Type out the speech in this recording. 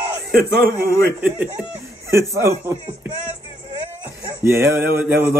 It's over with. It's over with. Yeah, that was.